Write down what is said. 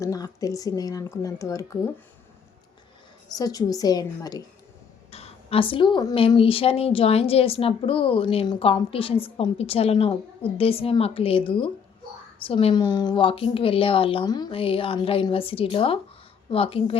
నాకు తెలిసి, నేను అనుకున్నంత వరకు. సో చూసేయండి మరి. అసలు మేము ఈషాని జాయిన్ చేసినప్పుడు నేను కాంపిటీషన్స్కి పంపించాలన్న ఉద్దేశమే మాకు లేదు. సో మేము వాకింగ్కి వెళ్ళే వాళ్ళం. ఆంధ్ర యూనివర్సిటీలో వాకింగ్కి.